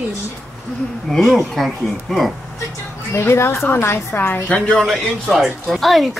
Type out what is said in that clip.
Real crunchy. Huh. Maybe that was the one I fried. Tender on the inside.